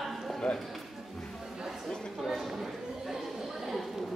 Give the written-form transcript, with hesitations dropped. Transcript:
Ne.